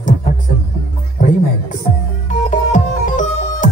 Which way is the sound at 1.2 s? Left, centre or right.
Left.